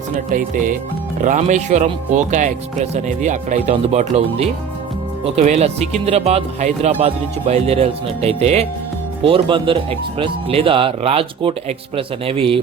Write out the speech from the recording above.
రామేశ్వరం ఓకా express అనేది అక్కడైతే అందుబాటులో ఉంది. ఒకవేళ సికింద్రాబాద్ హైదరాబాద్ నుంచి బయలుదేరాల్సినట్టయితే పోర్బందర్ ఎక్స్ప్రెస్ లేదా రాజ్కోట్ ఎక్స్ప్రెస్ అనేవి